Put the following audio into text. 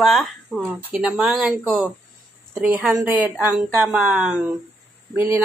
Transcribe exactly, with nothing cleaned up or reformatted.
Ba? Oh, kinamangan ko. three hundred ang kamang. Bili.